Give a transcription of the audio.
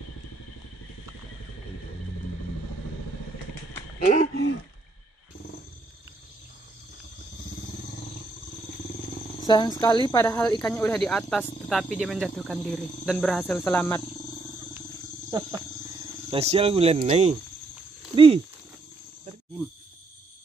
Sayang sekali, padahal ikannya udah di atas, tetapi dia menjatuhkan diri dan berhasil selamat. Nasial gulen nih. Di.